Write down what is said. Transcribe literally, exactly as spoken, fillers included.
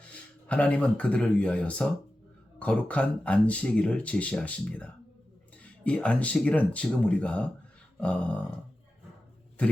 하나님은 그들을 위하여서 거룩한 안식일을 제시하십니다. 이 안식일은 지금 우리가 어,